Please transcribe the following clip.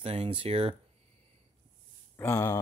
Things here.